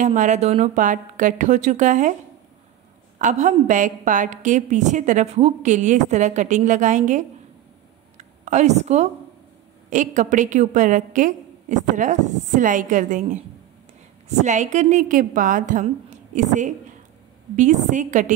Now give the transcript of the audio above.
हमारा दोनों part cut हो चुका है। अब हम बैक पार्ट के पीछे तरफ हुक के लिए इस तरह कटिंग लगाएंगे और इसको एक कपड़े के ऊपर रख के इस तरह सिलाई कर देंगे। सिलाई करने के बाद हम इसे बीच से कटिंग।